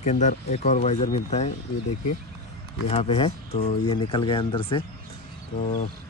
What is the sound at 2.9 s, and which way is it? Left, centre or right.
Speech, centre.